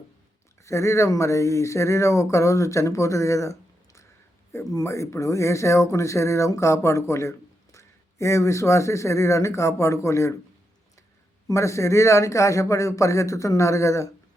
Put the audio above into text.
శరీరం, మరి ఈ శరీరం ఒకరోజు చనిపోతుంది కదా. ఇప్పుడు ఏ సేవకుని శరీరం కాపాడుకోలేడు, ఏ విశ్వాసి శరీరాన్ని కాపాడుకోలేడు. మరి శరీరానికి ఆశపడి పరిగెత్తుతున్నారు కదా.